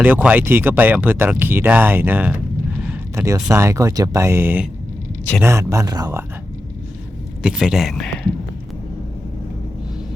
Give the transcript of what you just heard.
เลี้ยวขวาอีกทีก็ไปอำเภอตะคีได้นะ ถ้าเลี้ยวซ้ายก็จะไป ชัยนาทบ้านเราอะ ติดไฟแดง